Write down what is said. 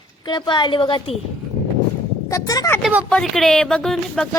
इकडे पळाली बघा ती. कचरा खाते पप्पा तिकडे बघून बघ.